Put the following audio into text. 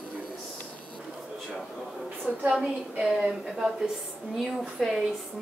Do this job. So tell me about this new face,